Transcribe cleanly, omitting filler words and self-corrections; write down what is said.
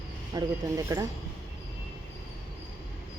అడుగుతుంది ఇక్కడ.